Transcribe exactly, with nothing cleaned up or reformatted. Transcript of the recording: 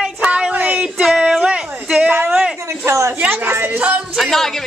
Kylie, do it, do it. Kylie's gonna kill us, you guys. I'm not giving.